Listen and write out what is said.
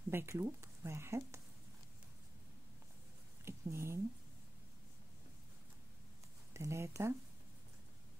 Back loop، 1، 2، 3.